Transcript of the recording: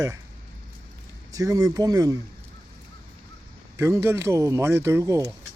지금 보면 병들도 많이 들고.